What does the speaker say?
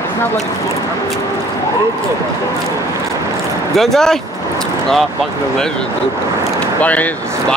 It's not like it's closed. It is closed. Good guy? Fucking delicious, dude. Fucking is.